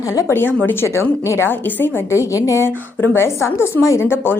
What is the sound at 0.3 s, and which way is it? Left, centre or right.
A woman's voice, left.